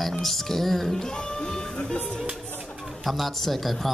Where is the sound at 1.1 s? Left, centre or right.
Centre.